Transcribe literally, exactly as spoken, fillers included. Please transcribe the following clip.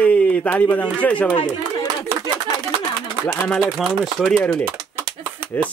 ताली बजाउनुहोस् है सबैले। ल आमालाई खुवाउनु छोरीहरूले। यस।